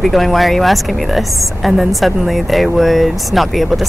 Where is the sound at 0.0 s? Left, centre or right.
Centre.